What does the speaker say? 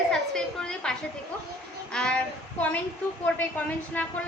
Subscribe করে দিয়ে পাশে থেকো, আর কমেন্ট তো করবে, কমেন্ট না করলে।